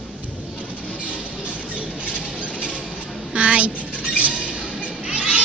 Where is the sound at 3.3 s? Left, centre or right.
Right.